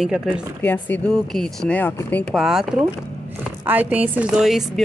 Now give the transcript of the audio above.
Que eu acredito que tenha sido o kit, né? Ó, aqui tem 4. Aí tem esses dois.